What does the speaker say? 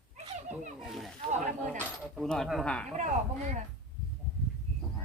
เอาออกแล้วมือน่ะ ผู้น้อยผู้หา ยังไม่ได้ออกบ่มือน่ะ.